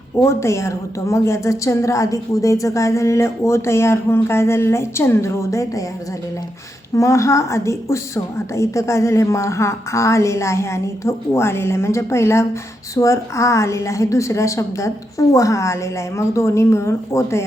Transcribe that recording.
ओ तयार होतो. मग याचा चंद्र अधिक उदयचं काय झालेलं आहे? ओ तयार होऊन काय झालेलं आहे? चंद्रोदय तयार झालेला आहे. महा अधिक उत्सव. आता इथं काय झालं आहे? महा आ आलेला आहे आणि इथं उ आलेला आहे, म्हणजे पहिला स्वर आ आलेला आहे, दुसऱ्या शब्दात उ हा आलेला आहे, मग दोन्ही मिळून ओ तयार.